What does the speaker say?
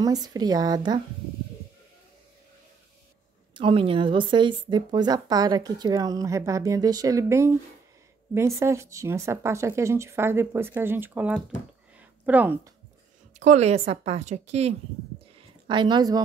Uma esfriada. Ó, meninas, vocês depois apara que tiver uma rebarbinha, deixa ele bem, bem certinho. Essa parte aqui a gente faz depois que a gente colar tudo. Pronto. Colei essa parte aqui. Aí, nós vamos.